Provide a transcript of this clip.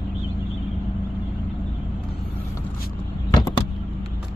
(no speech)